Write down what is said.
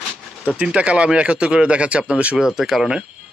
তো তিনটা কালার আমি একত্র করে দেখাচ্ছি আপনাদের সুবিধার্থের কারণে।